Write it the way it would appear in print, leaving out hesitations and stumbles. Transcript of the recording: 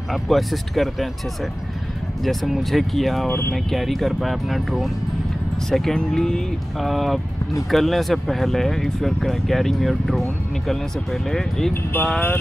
आपको असिस्ट करते हैं अच्छे से, जैसे मुझे किया और मैं कैरी कर पाया अपना ड्रोन। सेकेंडली, निकलने से पहले, if you are carrying your drone, निकलने से पहले एक बार।